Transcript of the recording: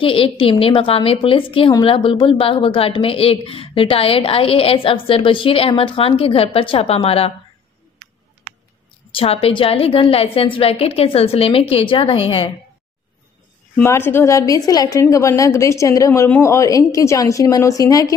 की एक टीम ने मकामी पुलिस के हमला बुलबुल बाग बघाट में एक रिटायर्ड IAS अफसर बशीर अहमद खान के घर पर छापा मारा। छापे जाली gun licence racket के सिलसिले में किए जा रहे हैं। मार्च 2020 से लेफ्टिनेंट गवर्नर गिरीश चंद्र मुर्मू और इनके जानशीन मनोज सिन्हा की।